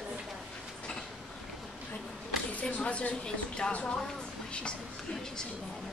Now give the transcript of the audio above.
She said mother and dog. Why she said?